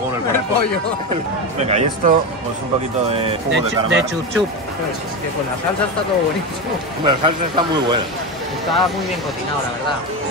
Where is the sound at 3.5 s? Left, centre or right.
Right.